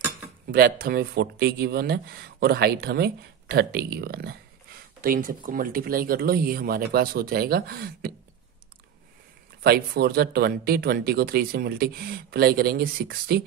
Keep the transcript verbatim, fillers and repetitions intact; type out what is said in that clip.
Breath हमें forty given है और हाइट हमें थर्टी गिवन है। तो इन सबको मल्टीप्लाई कर लो, ये हमारे पास हो जाएगा फाइव फोर ज़ा ट्वेंटी, ट्वेंटी को थ्री से मल्टीप्लाई करेंगे सिक्सटी।